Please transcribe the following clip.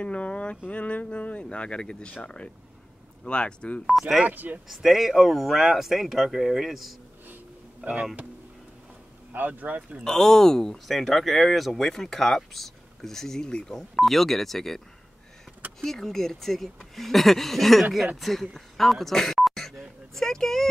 No, I can't live no way. Now I got to get this shot right. Relax, dude. Stay around. Stay in darker areas. Okay. I'll drive through. Oh. Stay in darker areas, away from cops, because this is illegal. You'll get a ticket. He can get a ticket. He can get a ticket. Uncle Tony. Ticket.